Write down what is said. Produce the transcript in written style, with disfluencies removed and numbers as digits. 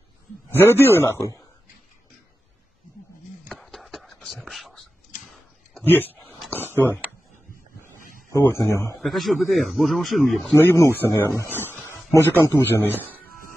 Зарядили нахуй. Давай, давай, пацаны, пожалуйста. Есть. Давай. Вот на него. Так а що БТР? Може, машину ебал? Наебнулся, наверное. Може, контуженный.